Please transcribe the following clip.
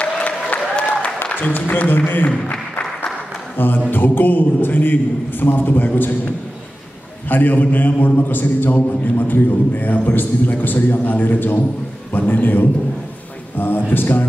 चलचित्र गर्ने धोको चाहिँ नि समाप्त भएको छैन। खालि अब नयाँ मोडमा कसरी जाउँ भन्ने मात्रै हो, नयाँ परिस्थितिलाई कसरी अँगालेर जाउँ भन्ने नै हो। त्यसकारण।